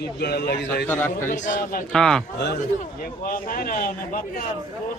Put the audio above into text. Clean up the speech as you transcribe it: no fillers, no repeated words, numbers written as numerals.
70 28. हां.